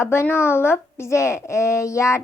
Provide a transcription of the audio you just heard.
Abone olup bize yardım.